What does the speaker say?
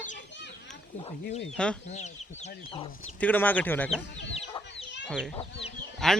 हां, तिकडं मागं ठेवलाय का? होय. आणि.